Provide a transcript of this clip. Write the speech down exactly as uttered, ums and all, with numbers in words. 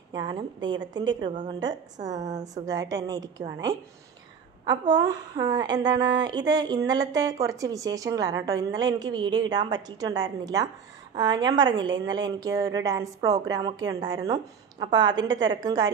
ഞാനും ദൈവത്തിന്റെ കൃപ കൊണ്ട് സുഖമായിട്ട് തന്നെ ഇരിക്കുവാണേ. അപ്പോൾ എന്താണ്, ഇത് ഇന്നലത്തെ കുറച്ച് വിശേഷങ്ങളാണ് കേട്ടോ. ഇന്നലെ എനിക്ക് വീഡിയോ ഇടാൻ പറ്റിയിട്ടുണ്ടായിരുന്നില്ല. ഞാൻ പറഞ്ഞില്ലേ ഇന്നലെ എനിക്ക് ഒരു ഡാൻസ് പ്രോഗ്രാമൊക്കെ ഉണ്ടായിരുന്നു. അപ്പോൾ അതിന്റെ തിരക്കും കാര്യം.